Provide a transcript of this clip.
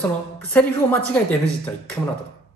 そのセリフを間違えて NG ってのは一回もなかった。